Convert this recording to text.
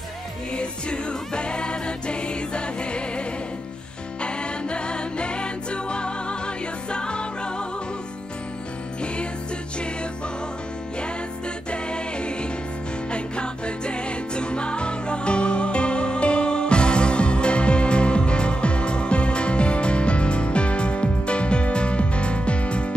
Here's to better days ahead and an end to all your sorrows. Here's to cheerful yesterdays and confident tomorrow.